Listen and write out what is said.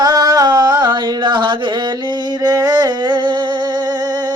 গেলি রে।